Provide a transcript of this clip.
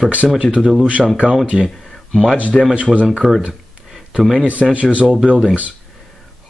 Proximity to the Lushan County, much damage was incurred to many centuries-old buildings.